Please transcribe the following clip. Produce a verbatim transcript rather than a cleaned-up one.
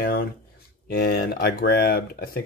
And I grabbed, I think,